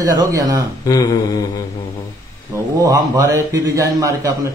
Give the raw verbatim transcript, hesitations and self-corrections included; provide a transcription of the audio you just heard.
हजार हो गया ना। हम्म हम्म हम्म हम्म हम्म। तो वो हम भरे, फिर रिजाइन मार के अपने।